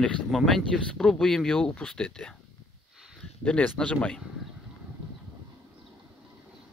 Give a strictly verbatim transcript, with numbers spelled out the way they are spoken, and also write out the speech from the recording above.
Моментів спробуємо його опустити. Денис, нажимай.